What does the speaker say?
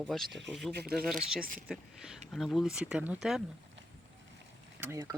Бачите, тут зуби буде зараз чистити, а на вулиці темно-темно. А я кажу,